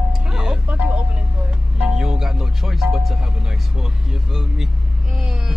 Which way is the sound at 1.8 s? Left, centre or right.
Centre.